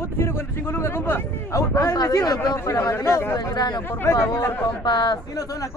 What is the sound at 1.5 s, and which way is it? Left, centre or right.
A man's voice, left.